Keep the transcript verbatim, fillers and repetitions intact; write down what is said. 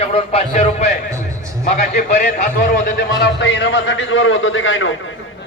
कडून पाचशे रुपये. मगाशी बरेच हात वर होते ते, मला वाटतं इनामासाठीच वर होत होते काय नो.